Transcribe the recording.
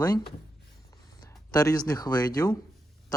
Та різних видів.